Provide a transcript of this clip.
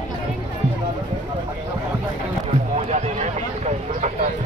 मोजा दे रहे हैं 20 का।